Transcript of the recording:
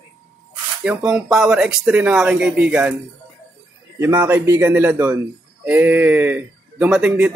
Yung pong Power X3 ng aking kaibigan, yung mga kaibigan nila doon, eh, dumating dito.